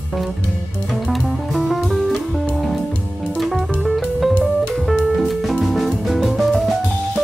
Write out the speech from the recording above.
(no speech)